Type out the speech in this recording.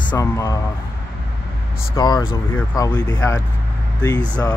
Some scars over here. Probably they had these